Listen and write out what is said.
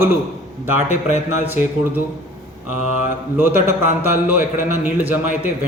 దాటే ప్రయత్నాలు చేయకూడదు. లోతట్టు ప్రాంతాల్లో ఎక్కడైనా నీళ్లు జమ అయితే.